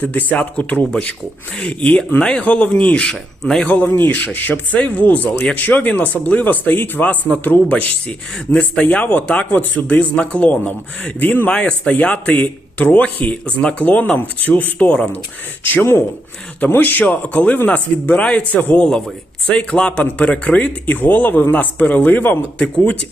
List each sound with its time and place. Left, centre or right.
0.0 s speech: left
3.7 s speech: left
11.5 s speech: centre
15.6 s speech: left
16.6 s speech: left
22.5 s speech: centre